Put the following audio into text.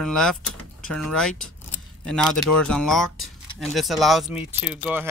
Turn left, turn right, and now the door is unlocked. And this allows me to go ahead.